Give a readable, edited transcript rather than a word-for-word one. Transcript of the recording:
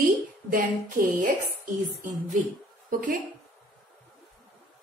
Then Kx is in V. Okay.